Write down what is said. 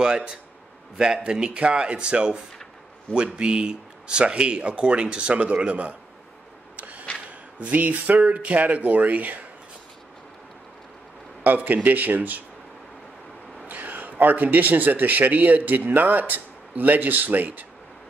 But that the Nikaah itself would be sahih according to some of the ulama. The third category of conditions are conditions that the Sharia did not legislate.